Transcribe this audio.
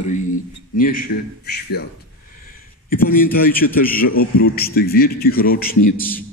Maryi niesie w świat. I pamiętajcie też, że oprócz tych wielkich rocznic